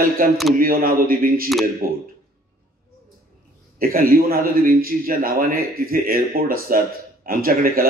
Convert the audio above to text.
Welcome to Leonardo da Vinci Airport. एका Leonardo दी विंचीच्या नावाने तिथे एअरपोर्ट असतात. आमच्याकडे कला.